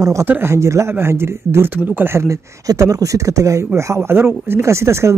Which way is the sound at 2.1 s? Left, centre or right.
Right.